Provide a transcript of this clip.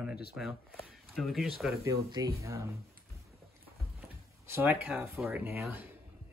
On it as well. But we've just got to build the sidecar for it now.